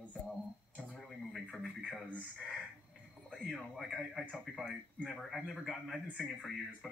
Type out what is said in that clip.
It was really moving for me because, you know, like I tell people I've never gotten, I've been singing for years, but.